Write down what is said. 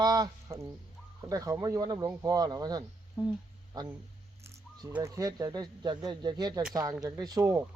คันได้เข้ามาอยู่นำหลวงพ่อแล้วว่าซั่น อันสิอยากเฮ็ดอยากได้อยากเฮ็ดอยากสร้างอยากได้โชค